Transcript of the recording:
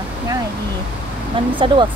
ง่ายดี มันสะดวก